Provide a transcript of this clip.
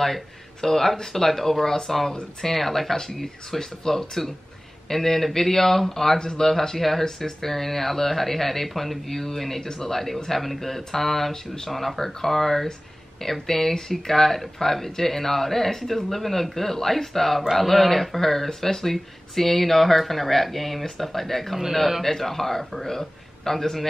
Like, so I just feel like the overall song was a 10. I like how she switched the flow too. And then the video, oh, I just love how she had her sister, and I love how they had their point of view, and they just looked like they was having a good time. She was showing off her cars and everything she got, the private jet and all that. And she just living a good lifestyle, bro. I love that for her, especially seeing, you know, her from the rap game and stuff like that coming up. That jump hard for real. I'm just